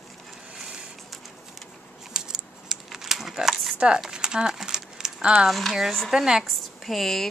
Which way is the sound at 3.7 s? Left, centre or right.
Centre.